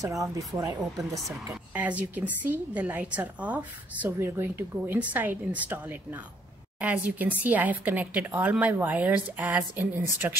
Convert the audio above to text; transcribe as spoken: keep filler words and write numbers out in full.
Are off before I open the circuit. As you can see, the lights are off, so we're going to go inside, install it now. As you can see, I have connected all my wires as in instructions.